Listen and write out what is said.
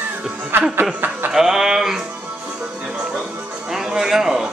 I don't really know.